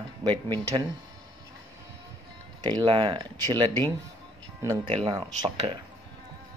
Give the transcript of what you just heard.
Badminton កីឡា Cheerleading និងកីឡា Soccer។